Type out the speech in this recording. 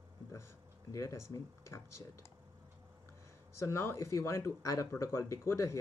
The data has been captured. So now if you wanted to add a protocol decoder here,